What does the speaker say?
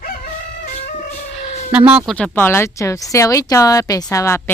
Nag hmo kuv tseem pom lawv tseem xiaus ib co pem Xa Vas pem.